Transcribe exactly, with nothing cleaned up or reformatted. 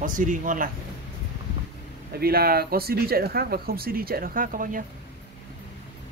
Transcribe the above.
Có xê đê ngon lành. Bởi vì là có xê đê chạy nó khác và không xê đê chạy nó khác các bác nhé.